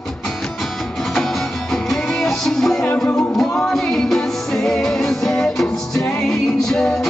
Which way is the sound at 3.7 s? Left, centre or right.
Centre.